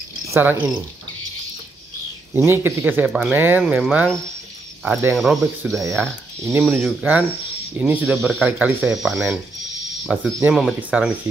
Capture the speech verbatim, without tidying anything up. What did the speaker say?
Sarang ini. Ini ketika saya panen memang ada yang robek sudah ya. Ini menunjukkan ini sudah berkali-kali saya panen. Maksudnya memetik sarang di sini.